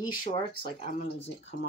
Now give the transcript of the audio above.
These shorts, like I'm gonna come